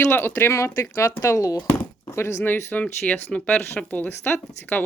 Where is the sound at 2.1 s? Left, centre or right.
Left.